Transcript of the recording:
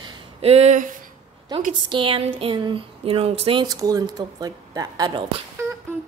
Don't get scammed and, you know, stay in school and stuff like that at all.